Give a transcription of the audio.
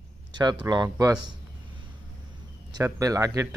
छत व्लॉग, बस छत पे लाके।